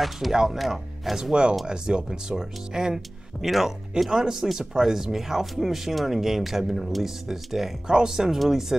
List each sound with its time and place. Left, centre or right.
0.3 s speech: centre
1.1 s speech: centre